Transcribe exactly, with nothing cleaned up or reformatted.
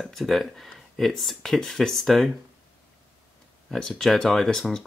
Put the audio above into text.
Accepted it. It's Kit Fisto. It's a Jedi. This one's